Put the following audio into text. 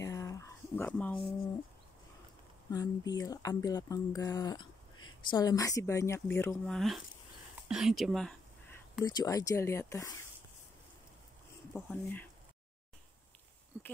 Ya nggak mau ngambil, ambil apa enggak, soalnya masih banyak di rumah. Cuma lucu aja lihat tuh pohonnya. Oke.